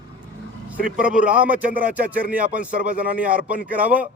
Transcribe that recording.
श्री प्रभू रामचंद्राच्या चरणी आपण सर्वजणांनी अर्पण करावं.